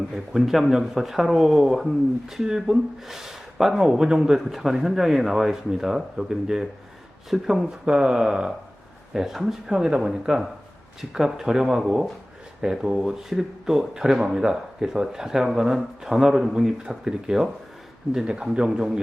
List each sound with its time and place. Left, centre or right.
0.1 s speech: centre
2.2 s speech: centre
18.5 s speech: centre